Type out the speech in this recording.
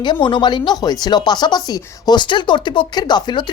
মনোমালিন্য হয়েছিল। পাশাপাশি হোস্টেল কর্তৃপক্ষের গাফিলতির।